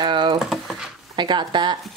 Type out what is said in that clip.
So I got that.